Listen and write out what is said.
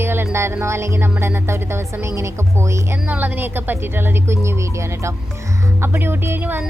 ഉണ്ടായിരുന്നോ, അല്ലെങ്കിൽ നമ്മുടെ ഇന്നത്തെ ഒരു ദിവസം എങ്ങനെയൊക്കെ പോയി എന്നുള്ളതിനെയൊക്കെ പറ്റിയിട്ടുള്ളൊരു കുഞ്ഞു വീഡിയോ ആണ് കേട്ടോ. അപ്പോൾ ഡ്യൂട്ടി കഴിഞ്ഞ് വന്ന്.